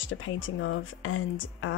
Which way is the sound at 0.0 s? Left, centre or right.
Left.